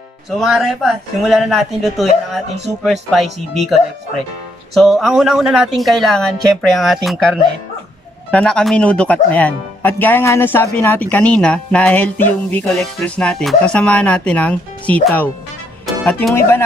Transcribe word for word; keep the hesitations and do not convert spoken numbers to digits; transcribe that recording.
So mga repa, simulan na natin lutuin ang ating super spicy Bicol Express. So ang unang-una natin kailangan, syempre ang ating karne na nakaminudo cut na yan. At gaya nga nasabi natin kanina na healthy yung Bicol Express natin, sasamahan natin ang sitaw. At yung iba na